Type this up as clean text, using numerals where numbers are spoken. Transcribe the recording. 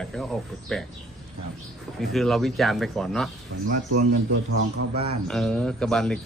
กๆก็ออกแปลก ครับ ๆนี่คือเราวิจารณ์ไปก่อนเนาะ ฝันว่าตัวเงินตัวทองเข้าบ้าน เออกระบาลเลข